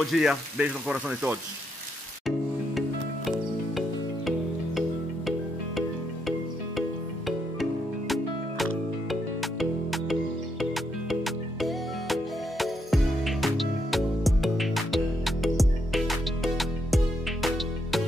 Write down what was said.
Bom dia, beijo no coração de todos.